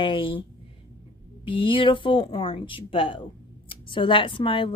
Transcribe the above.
A beautiful orange bow. So that's my